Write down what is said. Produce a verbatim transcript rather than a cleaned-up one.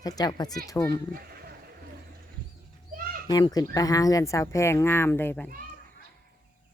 เขาเจ้าก็สิถม แฮมขึ้นไปหาเฮือนสาวแพงงามเลยบัดนี้